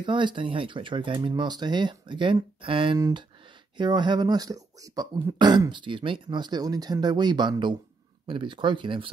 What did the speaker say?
Guys, Danny H Retro Gaming Master here again, and here I have a nice little Wii bundle. Excuse me, a nice little Nintendo Wii bundle. Went a bit croaky then for